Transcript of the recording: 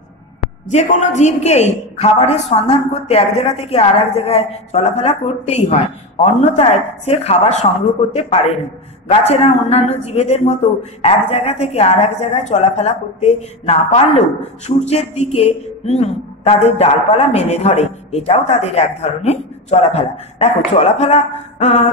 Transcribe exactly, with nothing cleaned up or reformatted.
যে কোনো জীবকেই খাবারের সন্ধান করতে এক জায়গা থেকে আর এক জায়গায় চলাফেরা করতেই হয়, অন্যথায় সে খাবার সংগ্রহ করতে পারে না। গাছেরা অন্যান্য জীবেদের মতো এক জায়গা থেকে আর এক জায়গায় চলাফেরা করতে না পারলেও সূর্যের দিকে তাদের ডালপালা মেলে ধরে, এটাও তাদের এক ধরনের চলাফেরা। দেখো, চলাফেরা।